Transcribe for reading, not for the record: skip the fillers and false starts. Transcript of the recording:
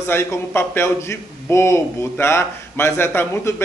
Aí como papel de bobo, tá? Mas tá muito bem.